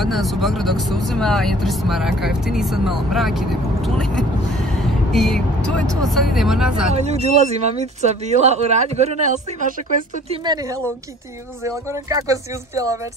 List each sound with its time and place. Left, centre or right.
0.0 s speech: centre
7.0 s speech: centre
11.6 s speech: centre